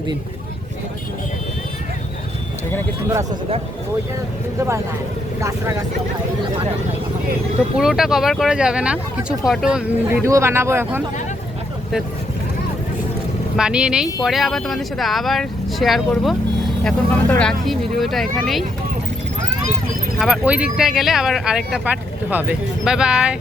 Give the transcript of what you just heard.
দিন। এখানে কি সুন্দর আসছে দেখ, ওইটা তুলতে পারে না, গাছরা গাছরা। তো পুরোটা কভার করা যাবে না, কিছু ফটো ভিডিও বানাবো এখন, তো বানিয়ে নেই, পরে আবার তোমাদের সাথে আবার শেয়ার করব। এখনকার মতো রাখি ভিডিওটা এখানেই, আবার ওই দিকটায় গেলে আবার আরেকটা পার্ট হবে। Bye bye.